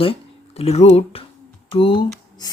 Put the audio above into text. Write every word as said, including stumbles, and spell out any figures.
তাহলে root two.